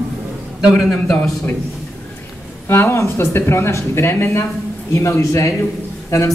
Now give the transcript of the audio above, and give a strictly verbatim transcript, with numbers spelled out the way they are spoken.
Dobro nam došli. Hvala vam što ste pronašli vremena, imali želju da nam